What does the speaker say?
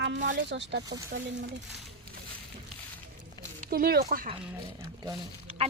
आम्हालाच असतात पप्पाले मला. तुम्ही लोक खा.